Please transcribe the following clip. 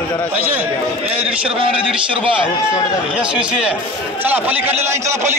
पाहिजे. ए, 150 रुपये, 150 रुपये. SVC. चला पलीकडले लाईन, चला पली.